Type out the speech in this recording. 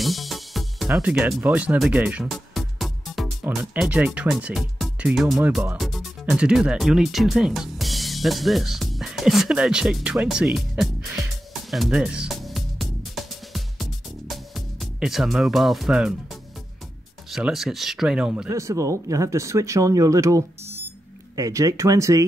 How to get voice navigation on an Edge 820 to your mobile. And to do that, you'll need two things. That's this. It's an Edge 820. And this. It's a mobile phone. So let's get straight on with it. First of all, you'll have to switch on your little Edge 820.